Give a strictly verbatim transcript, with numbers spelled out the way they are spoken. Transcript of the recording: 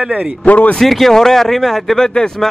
War wasiirkii hore arrimaha dibadda.